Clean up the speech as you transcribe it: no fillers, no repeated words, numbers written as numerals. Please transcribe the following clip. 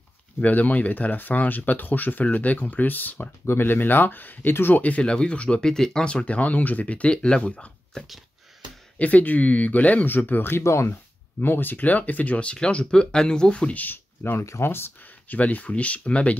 Évidemment, il va être à la fin. J'ai pas trop shuffle le deck en plus. Voilà, Golem est là. Et toujours effet de la vouivre, je dois péter 1 sur le terrain, donc je vais péter la vouivre. Tac. Effet du golem, je peux reborn mon recycleur. Effet du recycleur, je peux à nouveau foolish. Là, en l'occurrence, je vais aller foolish ma baguette.